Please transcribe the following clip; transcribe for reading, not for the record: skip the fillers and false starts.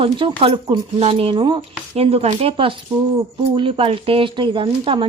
కొంచెం కలుపుకుంటున్నాను నేను, ఎందుకంటే పసుపు, ఉప్పు, ఉల్లిపాయల టేస్ట్ ఇదంతా.